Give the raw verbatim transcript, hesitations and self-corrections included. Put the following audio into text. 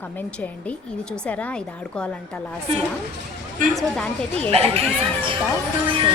Comment చేయండి. ఇది చూసారా, ఇది ఆడుకోవాలంట లాస్య. సో దానికైతే ఎయిటీ రూపీస్ అనమాట.